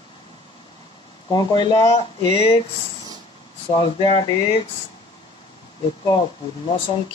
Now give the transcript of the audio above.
କ'ଣ କହିଲା? X such that x ଏକ ପୂର୍ଣ୍ଣ ସଂଖ୍ୟା।